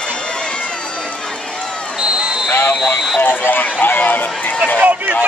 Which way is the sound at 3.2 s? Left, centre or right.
Left.